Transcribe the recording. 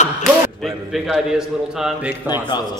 Big ideas, little time. Big thoughts, little.